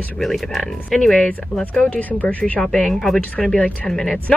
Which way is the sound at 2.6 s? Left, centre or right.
Centre.